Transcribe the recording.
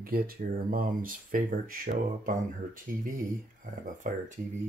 Get your mom's favorite show up on her TV. I have a FireTV.